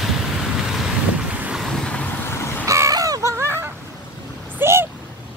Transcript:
Ah, baha! See?